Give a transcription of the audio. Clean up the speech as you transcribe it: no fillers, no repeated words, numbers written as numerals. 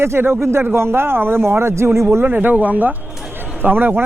আছে, এটাও কিন্তু একটা গঙ্গা, আমাদের মহারাজজি উনি বললেন এটাও গঙ্গা। তো আমরা ওখানে।